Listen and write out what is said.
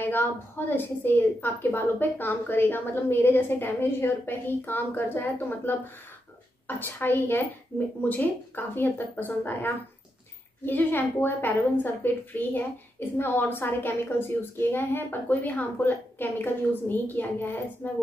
बहुत अच्छे से आपके बालों पे काम करेगा। मतलब मेरे जैसे डैमेज हेयर पे ही काम कर जाए तो मतलब अच्छा ही है, मुझे काफ़ी हद तक पसंद आया। ये जो शैम्पू है paraben sulphate free है, इसमें और सारे केमिकल्स यूज़ किए गए हैं पर कोई भी harmful chemical use नहीं किया गया है इसमें।